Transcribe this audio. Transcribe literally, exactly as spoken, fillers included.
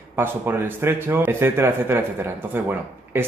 Paso por el estrecho, etcétera, etcétera, etcétera. Entonces, bueno,